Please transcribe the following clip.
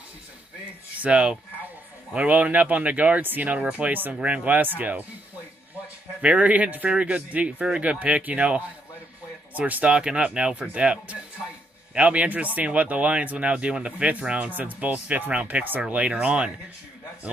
So we're loading up on the guards, you know, to replace some Graham Glasgow. Very, very good pick, you know. So we're stocking up now for depth. That'll be interesting what the Lions will now do in the fifth round, since both fifth round picks are later on.